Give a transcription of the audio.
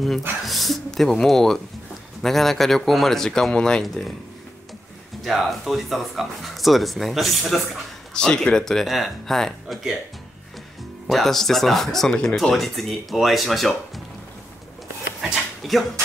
でももうなかなか旅行まで時間もないんで。じゃあ当日渡すか。そうですね。当日渡すか。シークレットで。はい。オッケー。渡してその日のうちに。当日にお会いしましょう。あ、じゃあ行くよ。